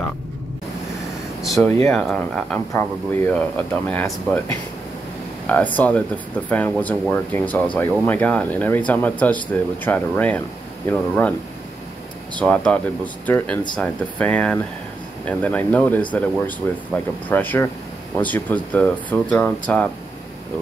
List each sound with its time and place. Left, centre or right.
1.4 s speech: centre
5.5 s speech: centre
12.4 s speech: centre